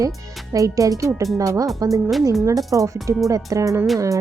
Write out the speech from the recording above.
Rate ആയിരിക്കും ഇട്ടിട്ടുണ്ടാവുക. അപ്പോൾ നിങ്ങൾ നിങ്ങളുടെ പ്രോഫിറ്റും കൂടെ എത്രയാണെന്ന്.